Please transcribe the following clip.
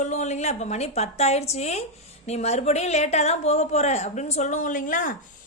சொல்லுவோம் இல்லைங்களா? இப்போ மணி 10 ஆயிடுச்சு, நீ மறுபடியும் லேட்டாக தான் போக போகிற அப்படின்னு சொல்லுவோம் இல்லைங்களா?